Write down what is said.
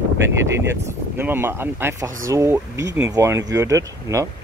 Wenn ihr den jetzt, nehmen wir mal an, einfach so biegen wollen würdet, ne?